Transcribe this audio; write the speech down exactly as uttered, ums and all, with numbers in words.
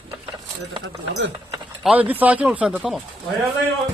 Abi. Abi bir sakin ol sen de, tamam. Ayarlayın.